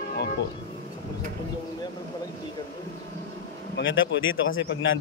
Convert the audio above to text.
Opo. Sapul-sapul yung meron palang itikan doon. Maganda po dito kasi pag